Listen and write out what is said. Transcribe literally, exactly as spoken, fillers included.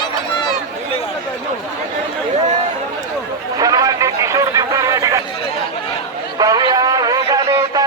सन्मान्य किशोर दिवकर या ठिकाणी. पाहूया वेगाने.